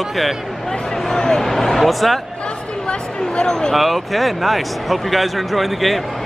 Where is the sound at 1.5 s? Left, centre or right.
Centre.